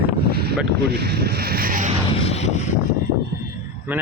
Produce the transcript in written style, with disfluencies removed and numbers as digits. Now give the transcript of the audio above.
બટકુડી. મને.